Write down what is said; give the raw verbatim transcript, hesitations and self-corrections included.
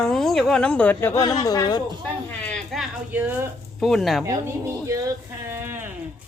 อยากว่าน้ำเบิดอยากว่าน้ำเบิด ราคาส่งตั้งหากถ้าเอาเยอะ พูดน่ะ แถวนี้มีเยอะค่ะ